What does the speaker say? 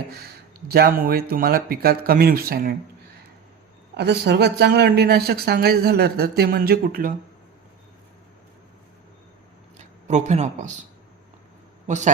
ज्यामुळे तुम्हाला पिकात कमी नुकसान होईल. आता सर्वात चांगलं अंडीनाशक सांगायचं झालं तर ते म्हणजे कुठलं? प्रोफेनॉफॉस व.